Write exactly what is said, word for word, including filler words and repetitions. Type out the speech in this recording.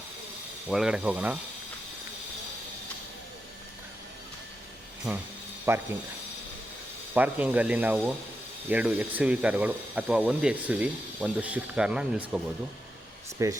ಒಳಗಡೆ ಹೋಗೋಣ. ಹ್ಞೂ ಪಾರ್ಕಿಂಗ್ ಪಾರ್ಕಿಂಗಲ್ಲಿ ನಾವು ಎರಡು X U V ಕಾರ್ಗಳು ಅಥವಾ ಒಂದು X U V, ಒಂದು ಸ್ವಿಫ್ಟ್ ಕಾರ್ನ ನಿಲ್ಲಿಸ್ಕೋಬೋದು. ಸ್ಪೇಸ್.